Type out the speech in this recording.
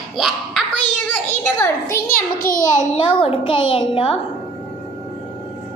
അപ്പോൾ ഇത് കൊടുത്തു. ഇനി നമുക്ക് യെല്ലോ കൊടുക്കാം, യെല്ലോ.